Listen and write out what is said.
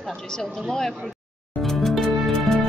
Country. So the lawyer for